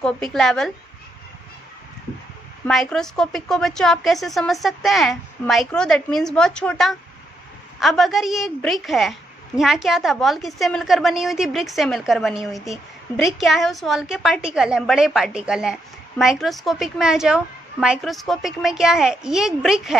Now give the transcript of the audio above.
Level. Microscopic को बच्चों आप कैसे समझ सकते हैं? Micro that means बहुत छोटा। अब अगर ये एक ब्रिक है, यहाँ क्या था, बॉल किससे मिलकर बनी हुई थी? ब्रिक से मिलकर बनी हुई थी। ब्रिक क्या है? उस बॉल के पार्टिकल हैं, बड़े पार्टिकल हैं। माइक्रोस्कोपिक में आ जाओ, माइक्रोस्कोपिक में क्या है, ये एक ब्रिक है।